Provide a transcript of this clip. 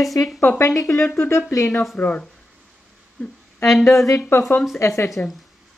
It perpendicular to the plane of rod, and thus it performs SHM.